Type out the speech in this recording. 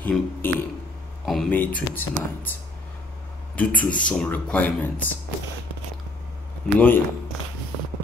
Him in on May 29 due to some requirements. Lawyer.